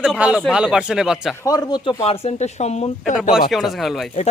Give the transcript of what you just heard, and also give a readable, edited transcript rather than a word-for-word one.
ভালো ভালো পার্সেন্টের বাচ্চা, সর্বোচ্চ পার্সেন্টেজ সম্বন্ধ। এটার বয়স কেমন আছে খায়রুল ভাই? এটা।